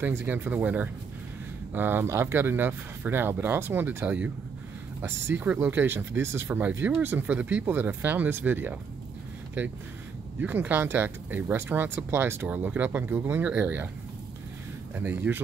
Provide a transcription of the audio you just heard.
Things again for the winter. I've got enough for now, but I also wanted to tell you a secret location. This is for my viewers and for the people that have found this video. Okay, you can contact a restaurant supply store, look it up on Google in your area, and they usually